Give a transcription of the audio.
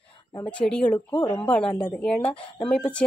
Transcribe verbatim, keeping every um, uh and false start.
நம்ம செடிகளுக்கும் ரொம்ப நல்லது. ஏன்னா நம்ம இப்போ.